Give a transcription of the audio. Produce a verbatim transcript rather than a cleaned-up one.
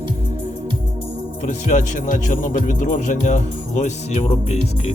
Присвячена Чорнобиль відродження, лось європейський.